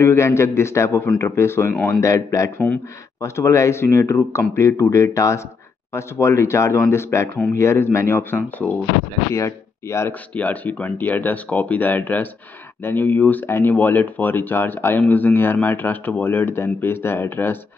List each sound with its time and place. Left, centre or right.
0.0 s a man's voice: left
2.0 s a man's voice: left
9.3 s speech: left
10.3 s speech: left